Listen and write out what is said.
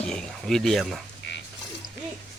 વિડીયામાં.